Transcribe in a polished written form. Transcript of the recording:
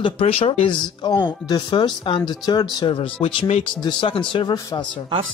The pressure is on the first and the third servers, which makes the second server faster. After